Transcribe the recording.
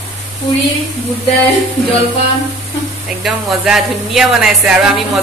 পুৰি, বুট দাইল, জলপান। একদম মজা, ধুনীয়া বনাইছে আৰু আমি।